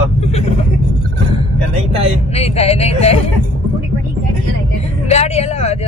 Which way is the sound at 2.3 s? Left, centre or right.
Left.